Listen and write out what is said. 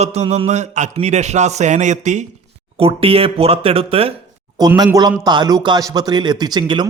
നിന്ന് അഗ്നിരക്ഷാ സേനയെത്തി കുട്ടിയെ പുറത്തെടുത്ത് കുന്നംകുളം താലൂക്ക് ആശുപത്രിയിൽ എത്തിച്ചെങ്കിലും.